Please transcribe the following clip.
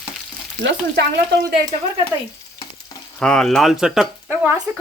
लसूण चांगला तळू द्यायचा बरं का ताई. हा, लाल चटक. तर वास.